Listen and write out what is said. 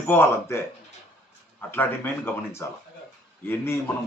పోవాలంతే. అట్లాంటి మెయిన్ గమనించాలి. ఇవన్నీ మనం.